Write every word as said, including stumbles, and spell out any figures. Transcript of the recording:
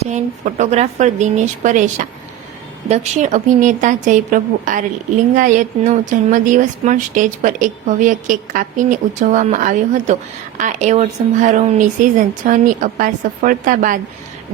Jain, photographer Dinesh પરેશા. દક્ષિણ અભિનેતા જયપ્રભુ R લિંગાયતનો જન્મદિવસ પણ સ્ટેજ પર એક ભવ્ય કેક કાપીને ઉજવવામાં આવ્યો હતો. આ એવોર્ડ સમારોહની સિઝન છ ની અપાર સફળતા બાદ.